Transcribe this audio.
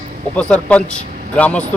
ఉప సర్పంచ్, గ్రామస్తులు.